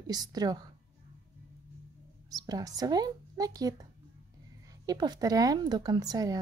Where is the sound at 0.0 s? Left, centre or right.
Centre.